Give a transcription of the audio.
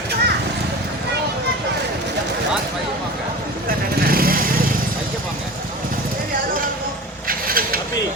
வாங்க, பையன் வாங்க, பையன் வாங்க.